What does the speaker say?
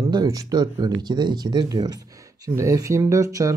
Da 3. 4 bölü 2 de 2'dir diyoruz. Şimdi F24 çarpı.